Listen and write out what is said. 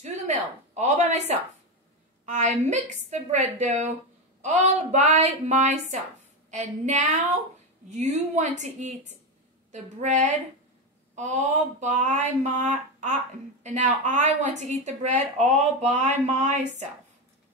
To the mill, all by myself. I mix the bread dough all by myself. And now you want to eat the bread all by my... And now I want to eat the bread all by myself.